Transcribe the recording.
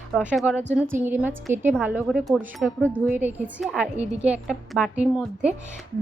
রসা করার জন্য চিংড়ি মাছ কেটে ভালো করে পরিষ্কার করে ধুয়ে রেখেছি। আর এদিকে একটা বাটির মধ্যে